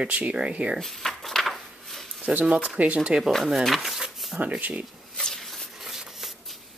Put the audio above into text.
Sheet right here. So there's a multiplication table and then a 100 sheet.